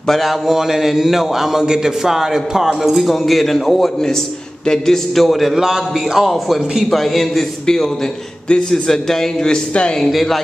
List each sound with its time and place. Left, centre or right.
0.5 s a man's voice: centre
8.5 s speech: centre
10.0 s a man's voice: centre